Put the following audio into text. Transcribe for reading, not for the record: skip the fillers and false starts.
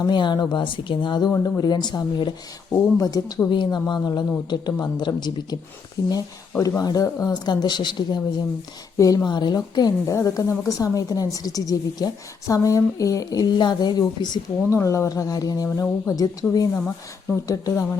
സ്വാമിയാണ് ഉപാസിക്കുന്നത്. അതുകൊണ്ട് മുരുകൻ സ്വാമിയുടെ ഓം ഭജത്വവേ നമ എന്നുള്ള 108 മന്ത്രം ജപിക്കും. പിന്നെ ഒരുപാട് സ്കന്ദഷഷ്ഠി കവചം, വേൽമാറലൊക്കെ ഉണ്ട്. അതൊക്കെ നമുക്ക് സമയത്തിനനുസരിച്ച് ജപിക്കാം. സമയം ഇല്ലാതെ ഓഫീസിൽ പോകുന്നുള്ളവരുടെ കാര്യമാണ് ഞാൻ പറഞ്ഞത്. ഓം ഭജത്വവേ നമ 108 തവണ.